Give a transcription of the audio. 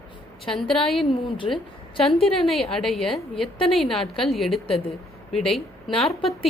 சந்திராயன் 3 சந்திரனை அடைய எத்தனை நாட்கள் எடுத்தது? விடை 40.